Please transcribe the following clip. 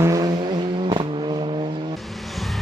(no speech)